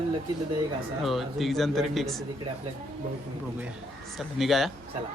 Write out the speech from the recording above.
Lucky दादा एक असा. हो, तिघ जण तरी fix. तिकडे आपल्या बघूया, चला निघाया. चला.